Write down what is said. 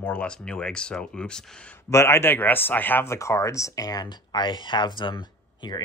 More or less Newegg, so oops. But I digress. I have the cards, and I have them here.